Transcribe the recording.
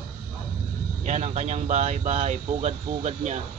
Yan ang kanyang bahay-bahay, pugad-pugad niya.